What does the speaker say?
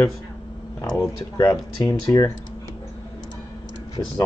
I will grab the teams here. This is